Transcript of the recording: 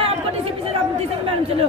आपको डीसीपी से, DCP madam से लो।